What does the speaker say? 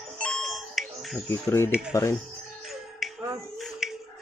Nagki-credit pa rin.